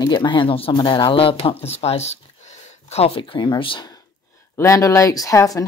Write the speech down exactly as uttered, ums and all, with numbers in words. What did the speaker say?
To get my hands on some of that. I love pumpkin spice coffee creamers. Land O'Lakes half and